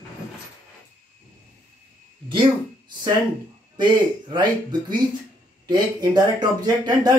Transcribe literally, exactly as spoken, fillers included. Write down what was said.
Give, send, pay, write, bequeath, take indirect object and direct.